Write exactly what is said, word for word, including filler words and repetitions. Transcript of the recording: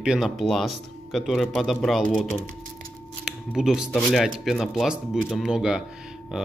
Пенопласт, который подобрал, вот он. Буду вставлять пенопласт, будет намного